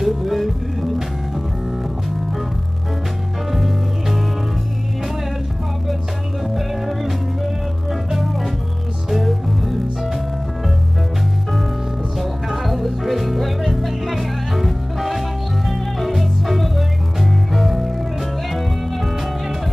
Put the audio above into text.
The bed. We had carpets in the bedroom downstairs. So I was really worried when my love swim away.